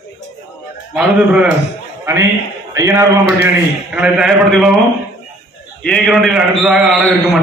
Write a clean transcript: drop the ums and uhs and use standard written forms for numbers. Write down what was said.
Marudhu brothers அணி, ஐயனார்குளம்பட்டி அணி தங்களை தயார்படுத்திக் கொள்ளவும். ஏ கிரவுண்டில் அடுத்ததாக ஆடவிருக்கும்.